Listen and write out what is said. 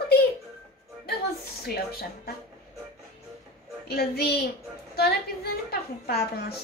Ότι εγώ δεν σας λέω ψέματα. Δηλαδή, τώρα επειδή δεν υπάρχουν πάρα πολλά.